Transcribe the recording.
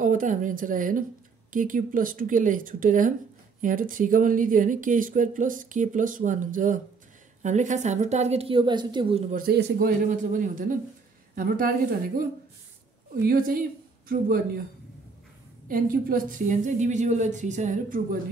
अब त हाम्रो एन्सर आयो हैन। के cube plus 2 केलाई छुट्टै राखौँ, यहाँ त 3 कमन लिइदियो भने k square plus k plus 1 हुन्छ। हामीले खास हाम्रो टार्गेट के हो पाएछ त्यो बुझ्नुपर्छ, यसै गरेर मात्र पनि हुँदैन। हाम्रो टार्गेट भनेको यो चाहिँ प्रुभ गर्ने हो, n cube plus 3n चाहिँ divisible by 3 छ भनेर प्रुभ गर्ने।